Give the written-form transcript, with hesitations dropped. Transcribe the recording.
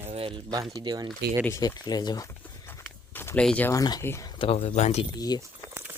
હવે બાંધી દેવાની તૈયારી છે, એટલે જો લઈ જવાના છે, તો હવે બાંધી દઈએ.